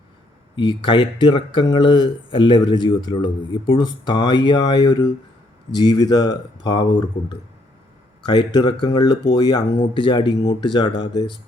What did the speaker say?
ഈ കയറ്റിറക്കങ്ങൾ അല്ല ഇവരുടെ ജീവിതത്തിലുള്ളത്. എപ്പോഴും സ്ഥായിയായൊരു ജീവിത ഭാവം ഇവർക്കുണ്ട്. കയറ്റിറക്കങ്ങളിൽ പോയി അങ്ങോട്ട് ചാടി ഇങ്ങോട്ട് ചാടാതെ.